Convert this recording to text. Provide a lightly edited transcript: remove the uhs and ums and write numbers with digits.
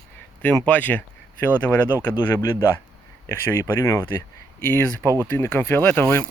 Тим паче фіолетова рядовка дуже бліда, якщо її порівнювати із павутинником фіолетовим.